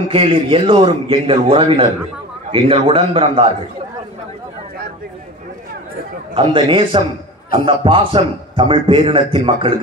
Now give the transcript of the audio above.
கேளீர், எல்லோரும் எங்கள் உறவினர்கள், எங்கள் உடன் பிறந்தார்கள். அந்த நேசம், அந்த பாசம் தமிழ் பேரினத்தின் மக்களுக்கு.